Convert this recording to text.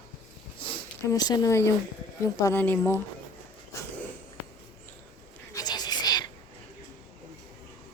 Kamusta na yung pananim mo? Andiyan si Sir.